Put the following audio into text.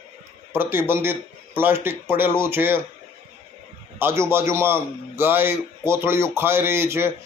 પ્રતિબંધિત પ્લાસ્ટિક પડેલું છે. આજુબાજુમાં ગાય કોથળીયું ખાઈ રહી છે.